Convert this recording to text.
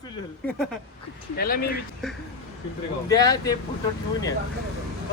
त्याला मी उद्या ते फोटो ठेवून या.